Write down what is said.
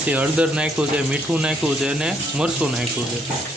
હળદર નાખ્યું છે, મીઠું નાખ્યું છે અને મરચું નાખ્યું છે.